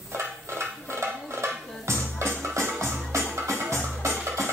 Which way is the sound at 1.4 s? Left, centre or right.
Right.